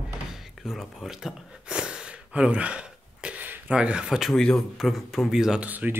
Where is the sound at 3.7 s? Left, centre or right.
Right.